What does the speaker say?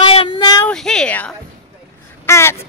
I am now here at